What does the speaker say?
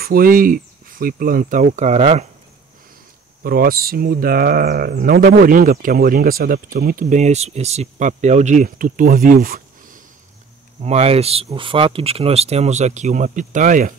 Foi plantar o cará próximo da, não da moringa, porque a moringa se adaptou muito bem a esse papel de tutor vivo. Mas o fato de que nós temos aqui uma pitaia.